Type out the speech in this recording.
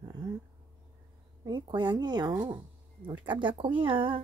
이 고양이에요. 우리 깜짝콩이야.